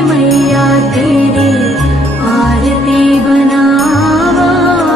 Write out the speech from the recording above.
मैया तेरी आरती बनावा।